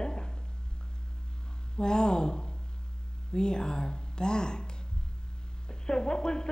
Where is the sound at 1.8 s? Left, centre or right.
Left.